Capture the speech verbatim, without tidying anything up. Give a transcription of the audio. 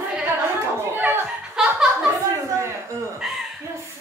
あるかも。ですよね。うん。いや、す。